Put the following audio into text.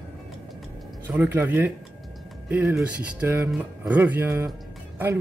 Sur le clavier et le système revient à.